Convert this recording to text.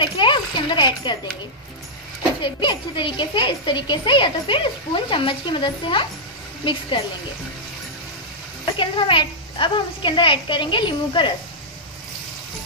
रखे हैं उसके अंदर ऐड कर देंगे। इसे भी अच्छे तरीके से इस तरीके से या तो फिर स्पून चम्मच की मदद से हम मिक्स कर लेंगे। इसके अंदर अब हम इसके अंदर ऐड करेंगे नींबू का रस।